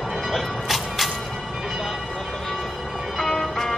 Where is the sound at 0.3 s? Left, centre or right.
Centre.